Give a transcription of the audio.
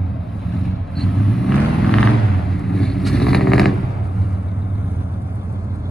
(no speech)